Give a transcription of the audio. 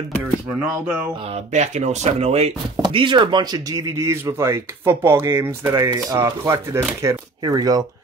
There's Ronaldo back in 07-08. These are a bunch of DVDs with like football games that I collected as a kid. Here we go.